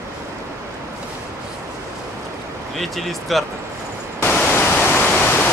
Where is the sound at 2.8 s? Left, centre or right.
Centre.